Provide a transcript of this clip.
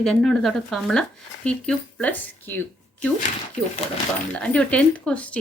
இது என்னோடதோட formula? P cube plus Q Q கியூப்போட formula. And your 10th question.